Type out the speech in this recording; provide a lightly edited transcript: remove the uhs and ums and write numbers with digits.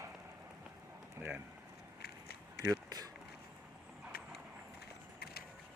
Ayan. Cute.